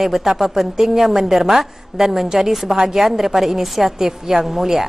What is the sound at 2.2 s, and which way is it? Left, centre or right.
A woman's voice, right.